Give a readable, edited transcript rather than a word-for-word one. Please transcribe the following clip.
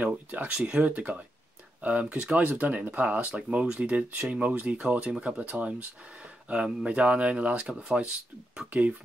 Actually hurt the guy. Because guys have done it in the past, like Mosley did, Shane Mosley caught him a couple of times. Maidana in the last couple of fights gave